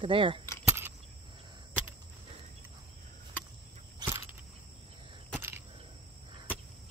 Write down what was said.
There.